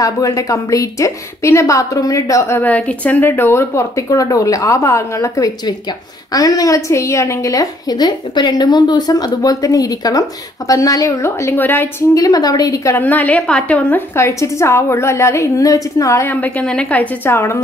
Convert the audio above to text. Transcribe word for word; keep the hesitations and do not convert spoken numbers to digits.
സ്ലാബുകളുടെ complete, പിന്നെ ബാത്റൂമിന് കിച്ചണിന്റെ door പുറത്തേക്കുള്ള ഡോറിൽ ആ ഭാഗങ്ങളിലൊക്കെ വെച്ച് വെക്കുക. അങ്ങനെ നിങ്ങൾ ചെയ്യുകയാണെങ്കിൽ ഇത് ഇപ്പൊ രണ്ട് മൂന്ന് ദിവസം അതുപോലെ തന്നെ ഇരിക്കണം. അപ്പം എന്നാലേ ഉള്ളൂ, അല്ലെങ്കിൽ ഒരാഴ്ചയെങ്കിലും അത് അവിടെ ഇരിക്കണം, എന്നാലേ പാറ്റ വന്ന് കഴിച്ചിട്ട് ചാവുള്ളൂ. അല്ലാതെ ഇന്ന് വെച്ചിട്ട് നാളെ ആകുമ്പോഴേക്കും തന്നെ കഴിച്ചിട്ട് ചാവണം.